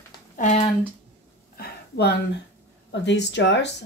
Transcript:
And one of these jars.